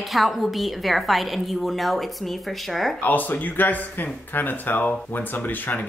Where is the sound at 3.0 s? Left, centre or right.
Left.